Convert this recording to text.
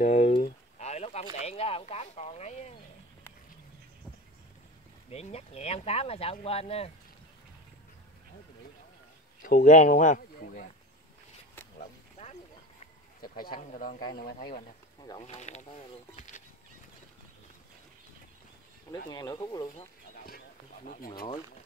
Ừ. Lúc ông điện đó, ông Tám còn ấy. Điện nhắc nhẹ ông Tám mà sợ ông quên á. Khô gan luôn ha. Khô gan. Lỏng. Chắc phải sắn cho đó cái nữa mới thấy anh. Nó rộng không tới luôn. Nước ngang nửa khúc luôn đó. Nước nổi.